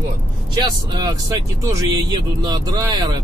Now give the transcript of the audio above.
Вот. Сейчас, кстати, тоже я еду на драйер.